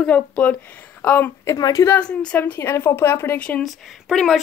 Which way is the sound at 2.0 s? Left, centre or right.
Centre.